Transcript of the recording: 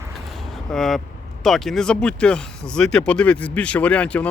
Так, і не забудьте зайти подивитись більше варіантів на.